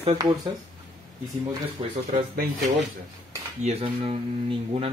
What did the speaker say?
Estas bolsas hicimos después otras 20 bolsas y eso no, ninguna.